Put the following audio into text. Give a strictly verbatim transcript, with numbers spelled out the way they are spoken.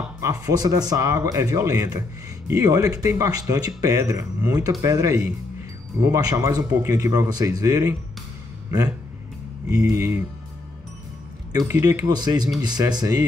A força dessa água é violenta. E olha que tem bastante pedra, muita pedra aí. Vou baixar mais um pouquinho aqui para vocês verem, né? E eu queria que vocês me dissessem aí.